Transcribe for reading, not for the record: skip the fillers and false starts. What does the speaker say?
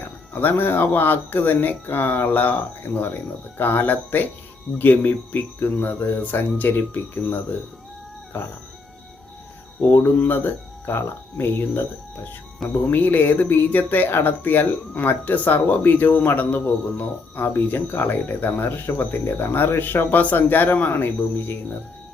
അതാണ് ആ വാക്ക് തന്നെ കാള എന്ന് പറയുന്നത്. കാലത്തെ ഗമിപ്പിക്കുന്നത്, സഞ്ചരിപ്പിക്കുന്നത് കാള. ഓടുന്നത് കാള, മേയുന്നത് പശു. ഭൂമിയിൽ ഏത് ബീജത്തെ അടർത്തിയാൽ മറ്റ് സർവ്വ ബീജവും അടന്നു പോകുന്നു, ആ ബീജം കാളയുടേതാണ്, ഋഷഭത്തിന്റെതാണ്. ഋഷഭ സഞ്ചാരമാണ് ഈ ഭൂമി ചെയ്യുന്നത്.